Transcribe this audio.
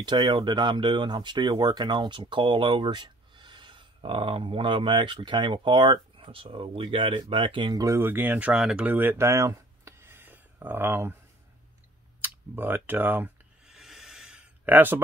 Detailed that I'm doing. I'm still working on some coilovers. One of them actually came apart, so we got it back in glue again, trying to glue it down. But that's about